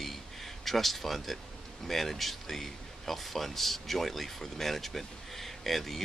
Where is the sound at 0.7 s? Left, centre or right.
Centre.